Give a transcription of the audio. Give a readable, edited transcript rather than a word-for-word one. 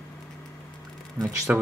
На часовой.